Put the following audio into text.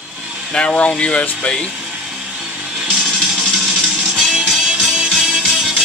Now we're on USB.